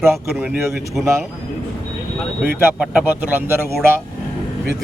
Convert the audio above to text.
హక్కును వినియోగించుకున్నాను. మిగతా పట్టభద్రులందరూ కూడా.